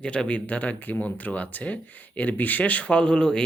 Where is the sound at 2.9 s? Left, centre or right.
Centre.